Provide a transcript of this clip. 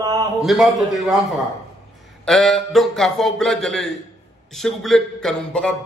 N'i m'a to ten, i b'an faga. Donc k'a fɔ aw bɛɛ lajɛlen ye, Sekubile kanubaga.